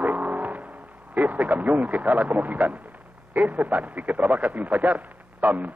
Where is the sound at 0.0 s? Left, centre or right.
Right.